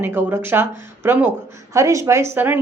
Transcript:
અને ગૌરક્ષા પ્રમુખ હરીશભાઈ.